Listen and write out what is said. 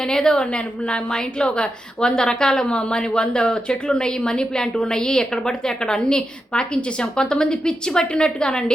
నేను మా ఇంట్లో ఒక 100 రకాల 100 చెట్లు ఉన్నాయి, మనీ ప్లాంట్ ఉన్నాయి, ఎక్కడ పడితే అక్కడ అన్నీ పాకించేసాం. కొంతమంది పిచ్చి పట్టినట్టుగానండి.